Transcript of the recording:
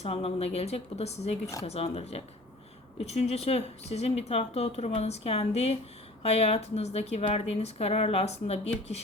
Anlamına gelecek. Bu da size güç kazandıracak. Üçüncüsü, sizin bir tahta oturmanız kendi hayatınızdaki verdiğiniz kararla aslında bir kişi.